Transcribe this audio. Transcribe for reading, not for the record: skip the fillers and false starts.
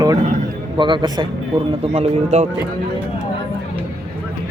Road बघा कसं आहे, पूर्ण तुम्हाला व्ह्यू दावतो.